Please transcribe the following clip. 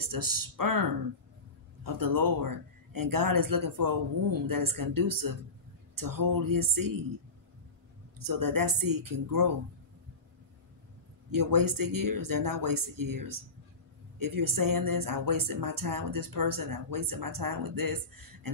The sperm of the Lord. And God is looking for a womb that is conducive to hold his seed so that that seed can grow. Your wasted years, they're not wasted years. If you're saying this, I wasted my time with this person, I wasted my time with this, and